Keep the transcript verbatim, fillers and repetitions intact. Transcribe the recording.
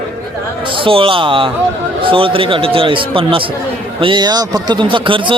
सोळा, सोळा त्रिक अठ्ठेचाळीस, पन्नास. म्हणजे या फक्त तुमचा खर्च.